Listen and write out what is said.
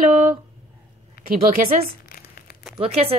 Hello. Can you blow kisses? Blow kisses.